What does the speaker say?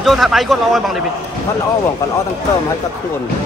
យល់ថាដៃគាត់ល្អហើយបងដេវីត គាត់ល្អបងគាត់ល្អទាំងខ្ទមហើយគាត់ធ្ងន់។